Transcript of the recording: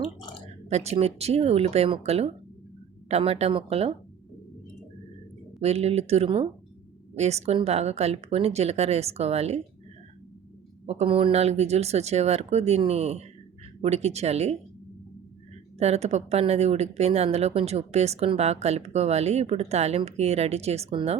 పచ్చిమిర్చి, ఉల్లిపాయ ముక్కలు, టమాటా ముక్కలు, వెల్లుల్లి తురుము వేసుకొని బాగా కలుపుకొని జీలకర్ర వేసుకోవాలి. ఒక 3-4 విజిల్స్ వచ్చే వరకు దీన్ని ఉడికించాలి. తర్వాత పప్పు అన్నది ఉడికిపోయింది. అందులో కొంచెం ఉప్పు వేసుకొని బాగా కలుపుకోవాలి. ఇప్పుడు తాలింపుకి రెడీ చేసుకుందాం.